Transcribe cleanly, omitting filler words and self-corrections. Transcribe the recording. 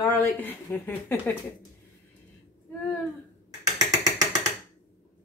Garlic.